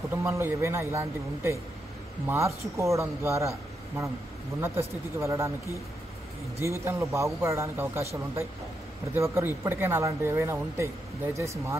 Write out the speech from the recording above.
కుటుంబంలో ఏవైనా ఇలాంటివి ఉంటే మార్చుకోవడం ద్వారా మనం ఉన్నత స్థితికి వెళ్ళడానికి, జీవితంలో బాగుపడడానికి అవకాశాలు ఉంటాయి. ప్రతి ఒక్కరూ ఇప్పటికైనా అలాంటివి ఏవైనా ఉంటే దయచేసి.